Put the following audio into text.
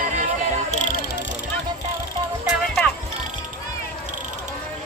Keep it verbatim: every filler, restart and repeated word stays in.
Bentar, bentar, bentar.